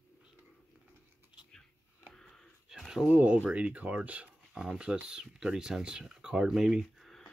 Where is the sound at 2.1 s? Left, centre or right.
Centre.